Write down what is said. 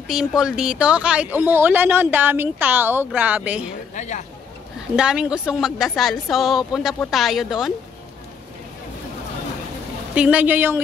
Temple dito. Kahit umuulan, no, ang daming tao. Grabe. Ang daming gustong magdasal. So, punta po tayo doon. Tingnan nyo yung